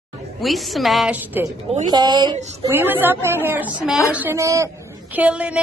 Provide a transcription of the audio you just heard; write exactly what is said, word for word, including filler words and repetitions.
We smashed it, okay? We was up in here smashing it, killing it.